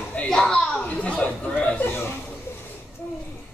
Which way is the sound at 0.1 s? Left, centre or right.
Centre.